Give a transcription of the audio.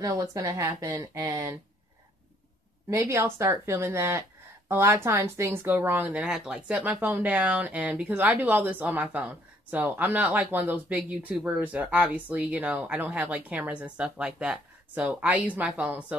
Know what's going to happen, and maybe I'll start filming that. A lot of times things go wrong and then I have to like set my phone down, and because I do all this on my phone. So I'm not like one of those big YouTubers, or obviously, you know, I don't have like cameras and stuff like that. So I use my phone. So